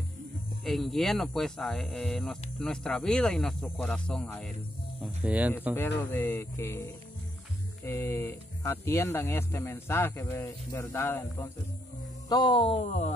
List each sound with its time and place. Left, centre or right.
0.7 s speech: centre
6.1 s speech: centre; by 13.1 s left